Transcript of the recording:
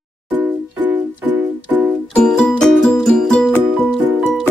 (no speech)